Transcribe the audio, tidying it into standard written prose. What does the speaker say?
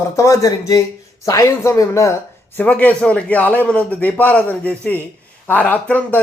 వ్రతమాచరించి సాయం సమయమున శివకేశవులకి ఆలయమునందు దీపారాధన చేసి ఆ రాత్రంతా.